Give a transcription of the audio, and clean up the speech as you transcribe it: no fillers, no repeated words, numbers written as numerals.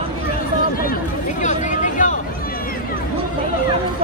당겨, 세게 당겨.